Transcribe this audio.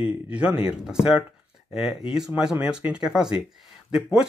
De janeiro, tá certo? É isso mais ou menos que a gente quer fazer. Depois